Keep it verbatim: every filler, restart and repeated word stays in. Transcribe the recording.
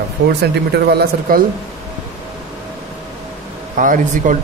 Four centimetre वाला circle, r is equal.